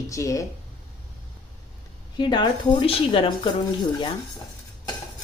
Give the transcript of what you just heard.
आहे. ही डाळ थोडीशी गरम करून घेऊया.